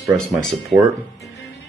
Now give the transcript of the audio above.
Express my support.